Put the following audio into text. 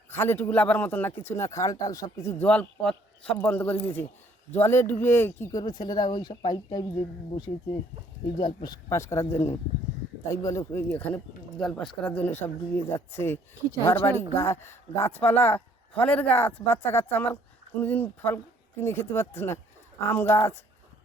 খালেটুকু লাভার মতন না, কিছু না, খাল টাল সব কিছু, জল পথ সব বন্ধ করে দিয়েছে। জলে ডুবে কী করবে ছেলেরা? ওই সব পাইপ টাইপ যে বসিয়েছে এই জল পাস করার জন্যে, তাই বলে ওই এখানে জল পাস করার জন্য সব ডুবে যাচ্ছে। ঘর বাড়ি, গাছপালা, ফলের গাছ, বাচ্চা কাচ্চা আমার কোনোদিন ফল কিনে খেতে পারতো না, আম গাছ।